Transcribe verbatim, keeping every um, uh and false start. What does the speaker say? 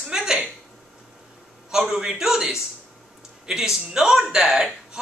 Methane. How do we do this? It is known that